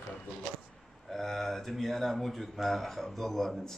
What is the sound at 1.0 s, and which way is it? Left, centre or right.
Speech, centre.